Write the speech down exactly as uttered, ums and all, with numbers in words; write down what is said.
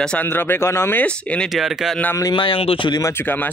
Sundrop ekonomis, ini di harga enam puluh lima, yang tujuh puluh lima juga masih.